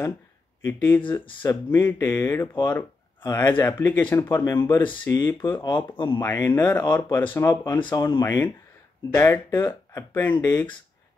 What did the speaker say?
It is submitted for as application for membership of a minor or person of unsound mind. That appendix.